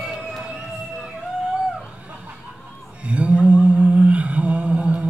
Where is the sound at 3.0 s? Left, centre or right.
Right.